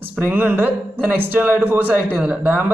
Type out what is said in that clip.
Spring ഉണ്ട്, then external ആയിട്ട് force act ചെയ്യുന്നില്ല. ഡാമ്പർ.